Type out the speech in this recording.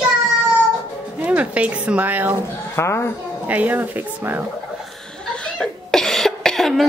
You have a fake smile. Huh? Yeah, you have a fake smile. I'm